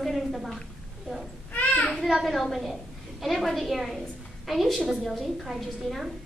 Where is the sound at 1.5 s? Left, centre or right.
Left.